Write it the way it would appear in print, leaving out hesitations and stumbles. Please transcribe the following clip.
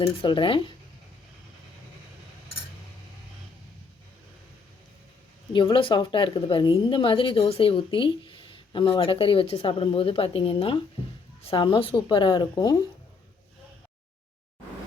சொல்கிறேன். எவ்வளோ சாஃப்டாக இருக்குது பாருங்கள். இந்த மாதிரி தோசையை ஊற்றி நம்ம வடைக்கறி வச்சு சாப்பிடும்போது பார்த்திங்கன்னா செம சூப்பராக இருக்கும்.